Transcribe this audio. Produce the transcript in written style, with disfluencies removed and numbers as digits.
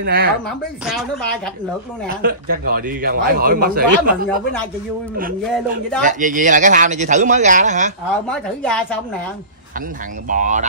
Nè. Mà không biết sao nó bay gạch lượt luôn nè. Chắc rồi đi ra ngoài hỏi bác sĩ. Quá mừng rồi, bữa nay chị vui mừng ghê luôn vậy đó. Vậy là cái thao này chị thử mới ra đó hả? Ờ, mới thử ra xong nè. Thánh thằng bò.